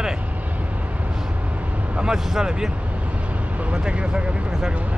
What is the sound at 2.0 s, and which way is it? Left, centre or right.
Speech, centre.